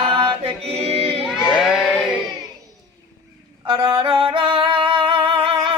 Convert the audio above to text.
કી જય. અરરર.